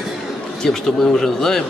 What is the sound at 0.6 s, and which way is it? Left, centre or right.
A man's voice, centre.